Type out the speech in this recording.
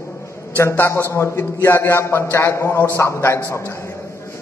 जनता को समर्पित किया गया पंचायत भवन और सामुदायिक शौचालय।